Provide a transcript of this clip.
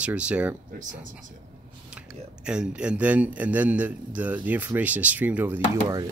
Sensors there. There's sensors, yeah. Yeah. And then the information is streamed over the UART.